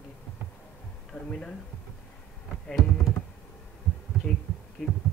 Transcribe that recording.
Git terminal and check git.